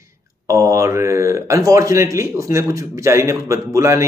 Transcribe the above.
और अनफॉर्चुनेटली उसने कुछ, बेचारी ने कुछ बोला नहीं।